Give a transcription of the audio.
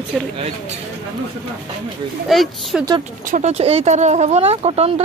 ଏଇ ଛୋଟ ଛୋଟ, ଏଇ ତାର ହେବ ନା କଟନରେ?